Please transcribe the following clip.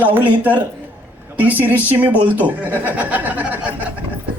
लावली तर टी सिरीजची मी बोलतो.